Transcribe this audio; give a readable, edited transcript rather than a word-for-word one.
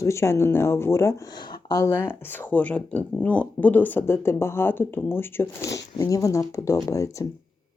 Звичайно, не авура, але схожа. Ну, буду садити багато, тому що мені вона подобається.